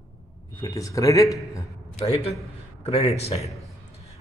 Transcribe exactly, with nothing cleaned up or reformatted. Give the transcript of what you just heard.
If it is credit, write credit side.